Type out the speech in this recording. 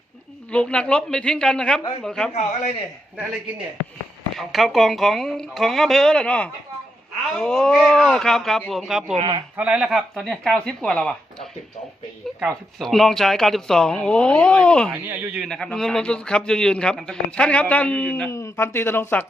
ลูกนักรบไม่ทิ้งกันนะครับครับ กินข้าวอะไรเนี่ยได้อะไรกินเนี่ย ข้าวกล่องของอำเภอแหละเนาะโอ้ครับครับผมครับผม เท่าไหรแล้วครับ ตอนนี้90กว่าแล้ววะ 92 ปี 92 น้องชาย92โอ้ สายนี้อายุยืนนะครับน้องสาย ครับยืนครับ นามสกุล ท่านครับท่าน อายุยืนนะ พันตรีธนงศักดิ์